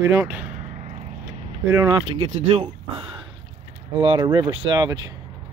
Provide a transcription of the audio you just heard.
We don't often get to do a lot of river salvage.